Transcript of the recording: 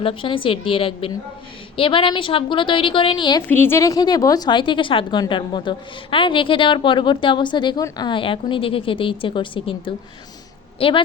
অপশানে সেট দিয়ে রাখবেন। এবার আমি সবগুলো তৈরি করে নিয়ে ফ্রিজে রেখে দেবো 6 থেকে 7 ঘন্টার মতো। আর রেখে দেওয়ার পরবর্তী অবস্থা দেখুন, এখনই দেখে খেতে ইচ্ছে করছে কিন্তু। এবার।